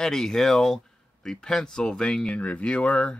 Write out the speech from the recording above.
Eddie Hill, the Pennsylvanian Reviewer.